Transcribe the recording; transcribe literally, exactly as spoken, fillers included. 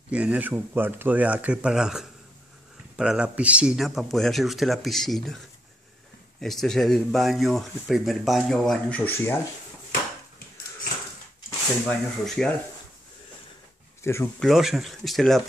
Tiene su cuarto de acre para, para la piscina, para poder hacer usted la piscina. Este es el baño, el primer baño, baño social. El baño social. Este es un closet. Esta es la